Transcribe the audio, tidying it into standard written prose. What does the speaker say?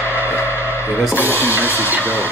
Yeah, that's the message to go.